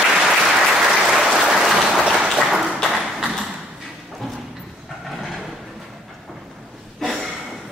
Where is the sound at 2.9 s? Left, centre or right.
Centre.